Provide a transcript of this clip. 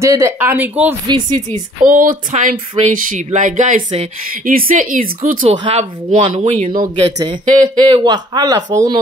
Dey there and he go visit his old time friendship. Like guys, he say it's good to have one when you no get. Hey, hey, wahala for who no.